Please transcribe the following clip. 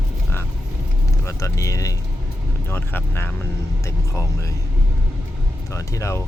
แต่ว่าตอนนี้สุดยอดครับน้ำมันเต็มคลองเลย ตอนที่เรา